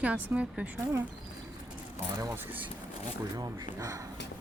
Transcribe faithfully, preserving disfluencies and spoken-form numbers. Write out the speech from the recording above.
Yansıma yapıyor şu an ama. Fare maskesi. Ama kocaman bir şey ya.